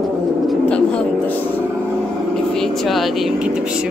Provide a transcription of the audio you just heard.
Tamamdır. Efe'yi çağırayım gidip şimdi.